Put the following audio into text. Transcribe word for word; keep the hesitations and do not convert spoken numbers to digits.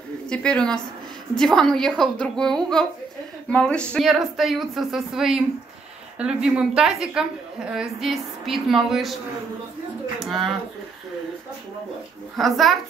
Теперь у нас диван уехал в другой угол. Малыши не расстаются со своим любимым тазиком. Здесь спит малыш Азарт.